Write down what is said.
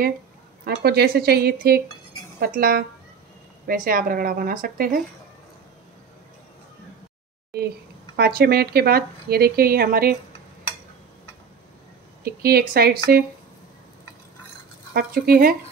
आपको जैसे चाहिए थिक पतला वैसे आप रगड़ा बना सकते हैं। 5-6 मिनट के बाद ये देखिए, ये हमारे टिक्की एक साइड से पक चुकी है।